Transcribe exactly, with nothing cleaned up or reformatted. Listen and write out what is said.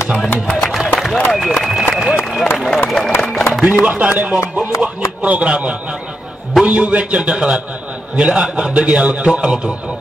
Samb mi. Bi ñu waxtaanee moom ba mu wax ñu programme am, ba ñu weccante xalaat, ñu ne ah, wax dëgg Yàlla, toog amatul.